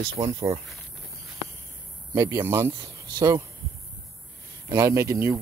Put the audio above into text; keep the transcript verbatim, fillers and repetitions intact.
This one for maybe a month so, and I'll make a new.